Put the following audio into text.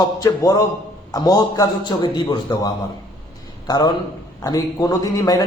সবচেয়ে বড় মহৎ কাজ হচ্ছে ওকে ডিভোর্স দেওয়া আমার। কারণ আমি কোনোদিনই মাইনা।